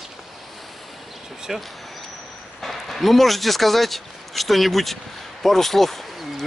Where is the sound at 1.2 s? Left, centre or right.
Centre.